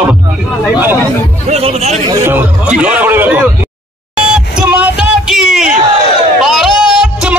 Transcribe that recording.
ಜೋರ ಹೊಡಿಬೇಕು. ಮಾತಾ ಕಿ ಭಾರತ್.